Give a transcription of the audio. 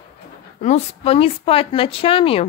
Ну, не спать ночами.